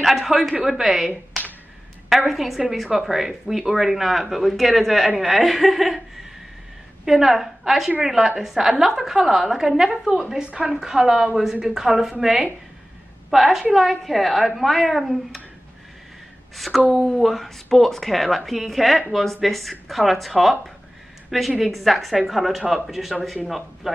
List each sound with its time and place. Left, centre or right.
0.0 s a woman's voice: centre
7.1 s a woman's voice: centre
10.3 s a woman's voice: centre
16.5 s speech: centre